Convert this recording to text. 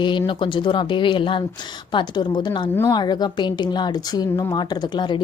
இன்னும் கொஞ்சம் தூரம் அப்படியே எல்லாம் பார்த்துட்டு வரும்போது நான் இன்னும் அழகாக பெயிண்டிங்லாம் அடித்து இன்னும் மாட்டுறதுக்கெலாம் ரெடி.